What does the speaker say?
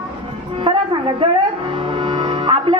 खरं सांगा, जळत आपल्या.